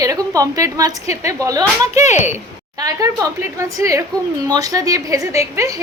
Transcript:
এরকম পমফ্রেট মাছ খেতে বলো আমাকে? কার কার পমফ্রেট মাছের এরকম মশলা দিয়ে ভেজে দেখবে।